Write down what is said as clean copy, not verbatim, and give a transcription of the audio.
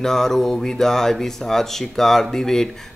નરો, વિદાય, વિષાદ, શિકાર, દિવેટ.